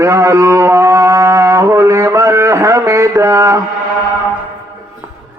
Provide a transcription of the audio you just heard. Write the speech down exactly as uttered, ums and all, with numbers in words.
الله لمن حمده.